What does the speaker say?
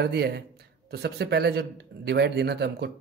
कर दिया है। तो सबसे पहले जो डिवाइड देना था हमको।